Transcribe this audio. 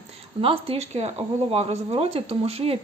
У нас трішки голова в розвороті, тому шия.